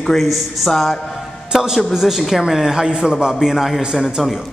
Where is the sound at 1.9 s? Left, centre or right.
Centre.